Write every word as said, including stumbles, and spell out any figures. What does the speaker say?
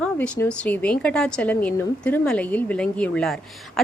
மகாவிஷ்ணு ஸ்ரீ வெங்கடாச்சலம் என்னும் திருமலையில் விளங்கியுள்ளார்.